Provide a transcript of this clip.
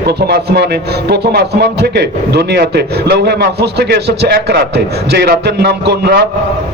প্রথম আসমানে, প্রথম আসমান থেকে দুনিয়াতে, লৌহে মাহফুজ থেকে এসেছে এক রাতে, যেই রাতের নাম কোন রাত?